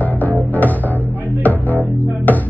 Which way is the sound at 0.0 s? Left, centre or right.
Left.